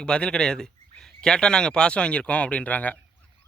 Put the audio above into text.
பதில் கிடையாது. கேட்டால் நாங்கள் பாஸ் வாங்கியிருக்கோம் அப்படின்றாங்க.